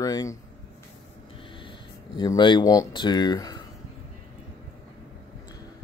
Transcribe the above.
You may want to.